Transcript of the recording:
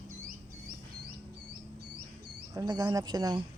Parang naghahanap siya ng